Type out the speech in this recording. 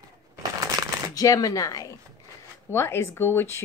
Gemini, what is good with you?